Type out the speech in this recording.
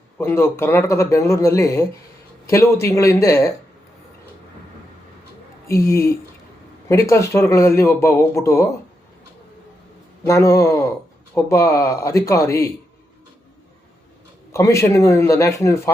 ಒಂದು ಕರ್ನಾಟಕದ ಬೆಂಗಳೂರಿನಲ್ಲಿ ಕೆಲವು ತಿಂಗಳ ಹಿಂದೆ ಈ ಮೆಡಿಕಲ್ ಸ್ಟೋರ್ಗಳಲ್ಲಿ ಒಬ್ಬ ಹೋಗ್ಬಿಟ್ಟು, ನಾನು ಒಬ್ಬ ಅಧಿಕಾರಿ, ಕಮಿಷನ್ನಿಂದ ನ್ಯಾಷನಲ್.